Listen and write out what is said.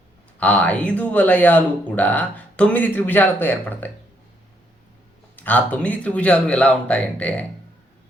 ఆ 5 వలయాలు కూడా 9 త్రిభుజాలతో ఏర్పడతాయి. ఆ 9 త్రిభుజాలు ఎలా ఉంటాయంటే,